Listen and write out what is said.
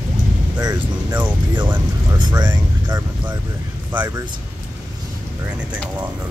There is no peeling or fraying carbon fiber fibers or anything along those.